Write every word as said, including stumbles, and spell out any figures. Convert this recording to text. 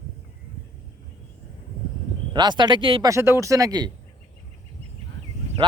রাস্তাটা কি এই পাশে তো উঠছে নাকি?